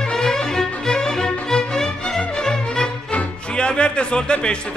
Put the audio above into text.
Și ea verde sol de pește.